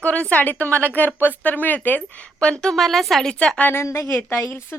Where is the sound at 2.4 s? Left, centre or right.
Centre.